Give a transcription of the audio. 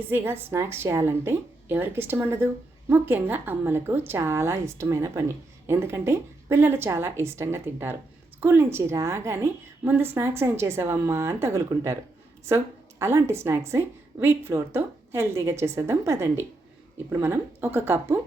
ఈజీగా స్నాక్స్ చేయాలంటే ఎవరికి ఇష్టం ఉండదు? ముఖ్యంగా అమ్మలకు చాలా ఇష్టమైన పని. ఎందుకంటే పిల్లలు చాలా ఇష్టంగా తింటారు. స్కూల్ నుంచి రాగానే ముందు స్నాక్స్ ఏం చేసావమ్మా అని తగులుకుంటారు. సో అలాంటి స్నాక్స్ వీట్ ఫ్లోర్తో హెల్తీగా చేసేద్దాం పదండి. ఇప్పుడు మనం ఒక కప్పు